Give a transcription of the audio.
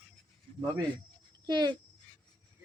ভাবি। কি?